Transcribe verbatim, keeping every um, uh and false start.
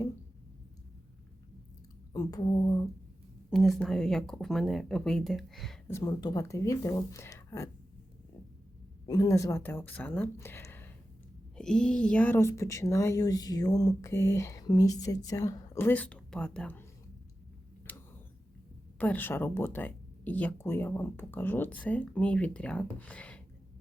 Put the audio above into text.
Бо не знаю, як в мене вийде змонтувати відео. Мене звати Оксана, і я розпочинаю зйомки місяця листопада. Перша робота, яку я вам покажу, це мій вітряк.